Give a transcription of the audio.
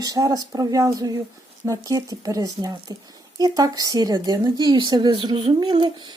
Ще раз пров'язую накид і перезняти. І так всі ряди. Надіюся, ви зрозуміли.